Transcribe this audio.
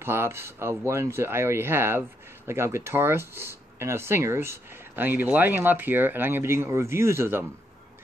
Pops of ones that I already have, like of guitarists and of singers. I'm going to be lining them up here, and I'm going to be doing reviews of them.